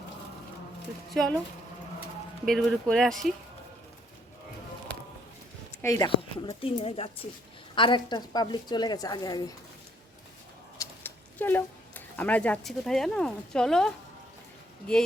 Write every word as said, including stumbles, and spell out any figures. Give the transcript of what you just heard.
তো চলো বেরু বেরু করে আসি। এই দেখো আমরা তিনজনে যাচ্ছি, আর একটা পাবলিক চলে গেছে আগে আগে। চলো আমরা যাচ্ছি কোথায় জানো? চলো গিয়ে।